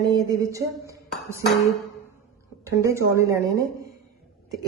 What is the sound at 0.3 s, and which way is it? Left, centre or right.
A woman's voice, centre.